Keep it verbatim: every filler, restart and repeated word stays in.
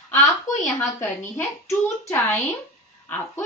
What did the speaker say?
आपको यहाँ करनी है टू टाइम आपको।